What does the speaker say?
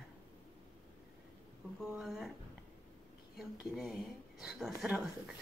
보아가 귀엽긴 해. 수다스러워서 그래.